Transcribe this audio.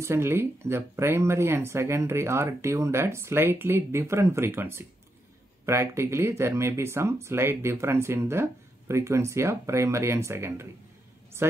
Recently, the primary and secondary are tuned at slightly different frequency. Practically, there may be some slight difference in the frequency of primary and secondary. Such